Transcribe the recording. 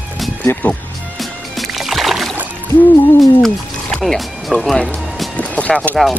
Tiếp tục. Nhỉ, đổi con này. Không sao, không sao.